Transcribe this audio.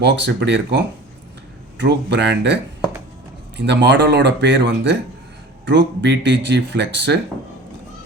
Box எப்படி இருக்கும்? ட்ரூக் brand. இந்த மாடலோட பேர் வந்து ட்ரூக் பிடிஜி ஃப்ளெக்ஸு.